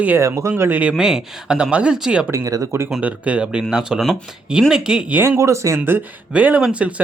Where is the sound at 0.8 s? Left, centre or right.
Centre.